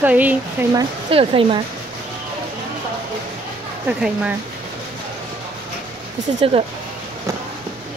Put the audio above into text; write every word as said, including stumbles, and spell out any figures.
可以，可以吗？这个可以吗？这个可以吗？不是这个。